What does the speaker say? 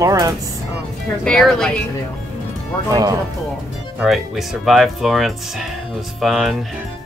Florence. Oh, here's what I would like to do. We're going to the pool. All right, we survived Florence. It was fun.